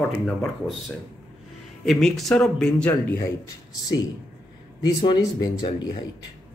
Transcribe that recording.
14 number question. A mixture of benzaldehyde. See, this one is benzaldehyde.